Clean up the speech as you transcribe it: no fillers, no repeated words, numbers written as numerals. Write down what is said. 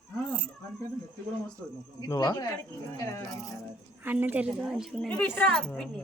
ముఖానికంటే నెత్తి కూడా వస్తుంది ముఖం. నువ్వా? అన్న తిరుగుతూ మంచిగా.